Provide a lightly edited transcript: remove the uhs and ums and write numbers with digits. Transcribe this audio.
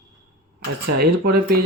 আচ্ছা, এরপরে পেয়ে